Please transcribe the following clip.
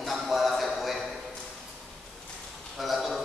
Una cuadra hacia el oeste. Relato.